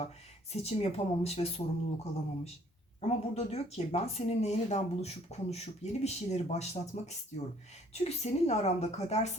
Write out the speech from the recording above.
Seçim yapamamış ve sorumluluk alamamış. Ama burada diyor ki ben seninle yeniden buluşup konuşup yeni bir şeyleri başlatmak istiyorum. Çünkü seninle aramda kadersel